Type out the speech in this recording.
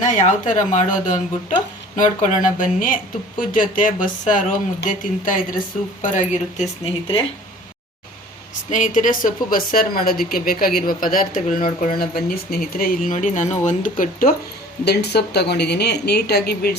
ಯಾವ ಥರ ಮಾಡೋದು ಅಂದ್ಬಿಟ್ಟು ನೋಡ್ಕೊಳ್ಳೋಣ ಬನ್ನಿ. ತುಪ್ಪದ ಜೊತೆ ಬಸ್ಸಾರು ಮುದ್ದೆ ತಿಂತಾ ಇದ್ರೆ ಸೂಪರ್ ಆಗಿರುತ್ತೆ ಸ್ನೇಹಿತರೆ. ಸ್ನೇಹಿತರೆ, ಸೊಪ್ಪು ಬಸ್ಸಾರು ಮಾಡೋದಕ್ಕೆ ಬೇಕಾಗಿರುವ ಪದಾರ್ಥಗಳು ನೋಡ್ಕೊಳ್ಳೋಣ ಬನ್ನಿ ಸ್ನೇಹಿತರೆ. ಇಲ್ಲಿ ನೋಡಿ, ನಾನು ಒಂದು ಕಟ್ಟು ದಂಟು ಸೊಪ್ಪು ತಗೊಂಡಿದ್ದೀನಿ. ನೀಟಾಗಿ.